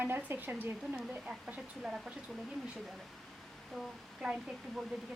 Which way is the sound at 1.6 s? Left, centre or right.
Centre.